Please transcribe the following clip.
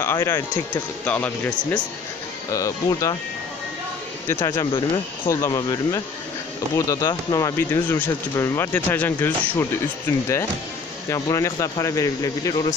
Ayrı ayrı tek tek de alabilirsiniz. Burada deterjan bölümü, kollama bölümü. Burada da normal bildiğimiz yumuşatıcı bölümü var. Deterjan gözü şurada üstünde. Yani buna ne kadar para verilebilir orası.